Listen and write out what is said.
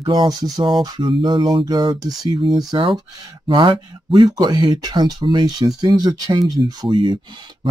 Glasses off, you're no longer deceiving yourself, right? We've got here transformations. Things are changing for you.